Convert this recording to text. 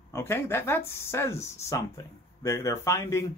Okay, that says something. They're finding